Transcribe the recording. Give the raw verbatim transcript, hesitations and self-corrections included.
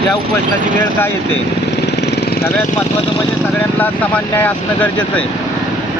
या उपोषणाची वेळ काय येते? सगळ्यात महत्त्वाचं म्हणजे सगळ्यांना समान न्याय असणं गरजेचं आहे.